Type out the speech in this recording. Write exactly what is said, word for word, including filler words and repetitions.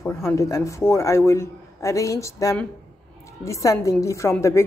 four hundred four. I will arrange them descendingly from the big.